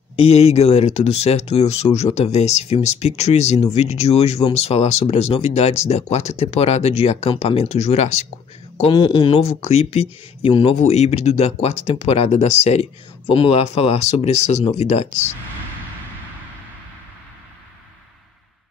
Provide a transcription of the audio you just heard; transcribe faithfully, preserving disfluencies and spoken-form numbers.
E aí galera, tudo certo? Eu sou o J V S Filmes Pictures e no vídeo de hoje vamos falar sobre as novidades da quarta temporada de Acampamento Jurássico, como um novo clipe e um novo híbrido da quarta temporada da série. Vamos lá falar sobre essas novidades.